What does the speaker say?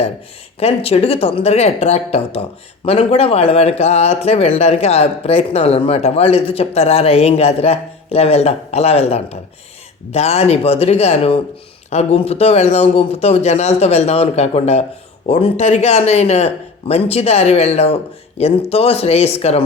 కానీ చెడుకు తొందరగా అట్రాక్ట్ అవుతాం. మనం కూడా వాళ్ళ వెనక అట్లే వెళ్ళడానికి ఆ ప్రయత్నాలు అనమాట. వాళ్ళు ఏదో చెప్తారా, రా ఏం కాదురా, ఇలా వెళ్దాం అలా వెళ్దాం అంటారు. దాని బదులుగాను ఆ గుంపుతో వెళ్దాం, గుంపుతో జనాలతో వెళ్దాం అని కాకుండా ఒంటరిగానైనా మంచి దారి వెళ్ళడం ఎంతో శ్రేయస్కరం.